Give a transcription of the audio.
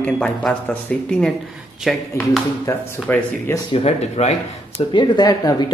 Can bypass the safety net check using the SuperSU. Yes, you heard it right. So prior to that, we